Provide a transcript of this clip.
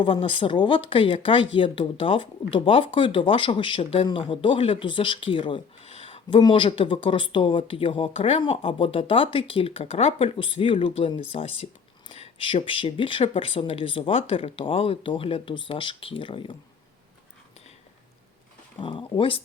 Сироватка, яка є добавкою до вашого щоденного догляду за шкірою. Ви можете використовувати його окремо або додати кілька крапель у свій улюблений засіб, щоб ще більше персоналізувати ритуали догляду за шкірою. Ось.